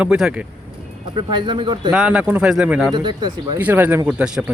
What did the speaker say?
90 থাকে। আপনি ফাইজলামি করতে? না না, কোনো ফাইজলামি না। আমি দেখতেছি ভাই। কিসের ফাইজলামি করতে আসছি আপনার?